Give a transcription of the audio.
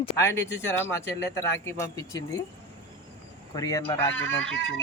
అండి చూసారా, మా చెల్లి అయితే రాఖీ పంపించింది, కొరియర్లో రాఖీ పంపించింది.